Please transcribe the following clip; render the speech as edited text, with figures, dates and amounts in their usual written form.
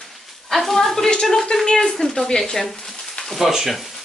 A tu Artur jeszcze no w tym mięsnym to wiecie. Popatrzcie.